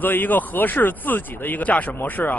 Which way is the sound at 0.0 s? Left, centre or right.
Left.